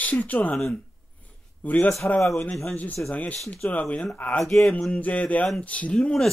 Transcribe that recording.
실존하는, 우리가 살아가고 있는 현실 세상에 실존하고 있는 악의 문제에 대한 질문에서.